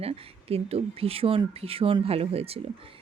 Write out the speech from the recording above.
না, কিন্তু ভীষণ ভীষণ ভালো হয়েছিল।